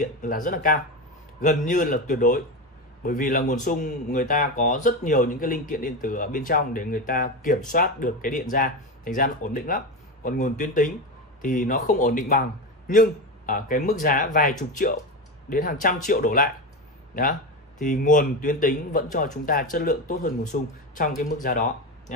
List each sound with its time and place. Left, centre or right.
0.0 s speech: left